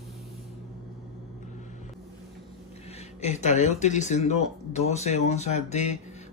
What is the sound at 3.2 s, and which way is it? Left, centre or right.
Speech, left.